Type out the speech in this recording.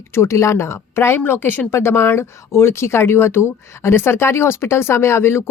ચોટીલાના prime location પર દબાણ ઓળખી કાઢ્યું હતું અને સરકારી હોસ્પિટલ સામે આવેલું.